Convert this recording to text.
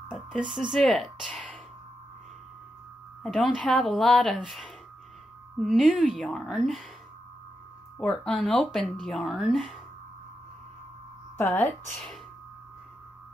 But this is it. I don't have a lot of new yarn or unopened yarn, but